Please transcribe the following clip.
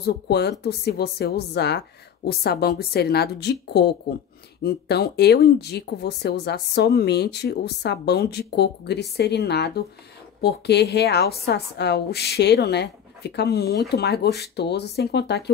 Quanto se você usar o sabão glicerinado de coco. Então, eu indico você usar somente o sabão de coco glicerinado, porque realça o cheiro, né? Fica muito mais gostoso, sem contar que